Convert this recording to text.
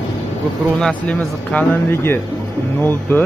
Bu профнастил imiz qalinligi 0,4.